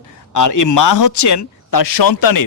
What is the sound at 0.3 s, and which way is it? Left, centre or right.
Speech, left.